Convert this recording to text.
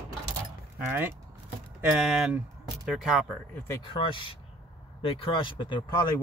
All right, and they're copper. If they crush, they crush, but they're probably